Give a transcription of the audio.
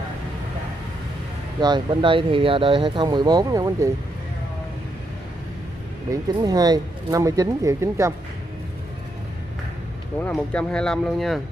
Rồi bên đây thì đời 2014 nha quý anh chị. Biển 92, 59 triệu 900. Cũng là 125 luôn nha.